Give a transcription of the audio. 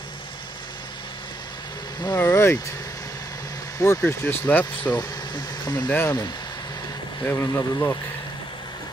All right, workers just left, so I'm coming down and having another look.